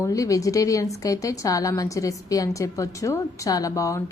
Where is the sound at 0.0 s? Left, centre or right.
Centre.